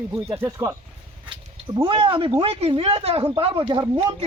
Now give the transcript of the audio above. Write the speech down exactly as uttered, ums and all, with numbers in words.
ভুঁইটা শেষ কর। ভুঁয়ে আমি ভুঁই কি নিড়াতে এখন পারবো কি? আর মন কি?